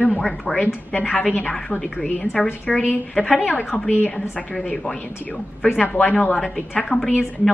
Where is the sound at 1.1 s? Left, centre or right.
Left.